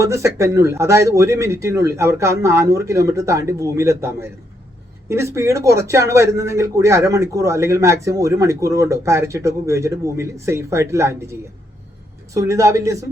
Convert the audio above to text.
30 സെക്കൻഡിനുള്ളിൽ, അതായത് 1 മിനിറ്റിനുള്ളിൽ അവർക്ക് ആ 400 കിലോമീറ്റർ താണ്ടി ഭൂമിയിലെത്താമായിരുന്നു. ഇനി സ്പീഡ് കുറച്ചാണ് വരുന്നതെങ്കിൽ കൂടി അരമണിക്കൂറോ അല്ലെങ്കിൽ മാക്സിമം 1 മണിക്കൂർ കൊണ്ടോ പാരച്യൂട്ടൊക്കെ ഉപയോഗിച്ചിട്ട് ഭൂമിയിൽ സേഫായിട്ട് ലാൻഡ് ചെയ്യാം. സുനിത വില്യംസും